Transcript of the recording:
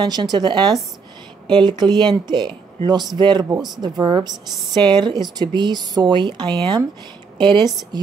Attention to the S. El cliente. Los verbos, the verbs. Ser is to be, soy, I am. Eres,